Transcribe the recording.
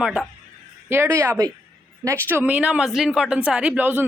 అనమాట, 750. Next Meena muslin cotton sari, blouse.